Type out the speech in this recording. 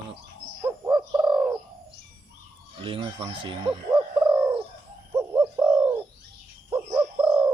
ครับ เลี้ยงไว้ฟังเสียงครับ